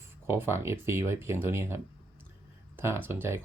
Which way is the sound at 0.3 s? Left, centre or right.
Centre.